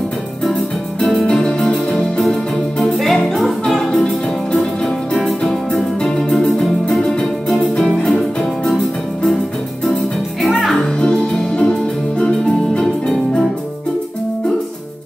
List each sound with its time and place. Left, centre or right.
0.5 s music: centre
1.2 s music: centre
2.8 s music: centre
10.6 s music: centre
11.0 s music: centre